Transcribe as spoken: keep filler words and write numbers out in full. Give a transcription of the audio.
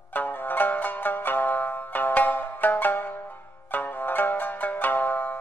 (no speech)